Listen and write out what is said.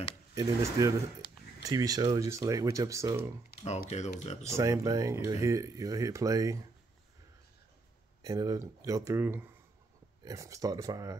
And then it's still the TV shows. You select which episode. Oh, okay, those episodes. Same thing. You'll hit play, and it'll go through and start to find.